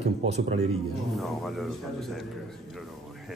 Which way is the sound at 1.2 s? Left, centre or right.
Centre.